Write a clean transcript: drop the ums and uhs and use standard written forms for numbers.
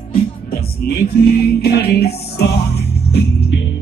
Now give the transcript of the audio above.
Размытый горизонт.